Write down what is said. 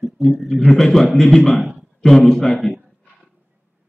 Is referred to as Navy Man, John Osagie.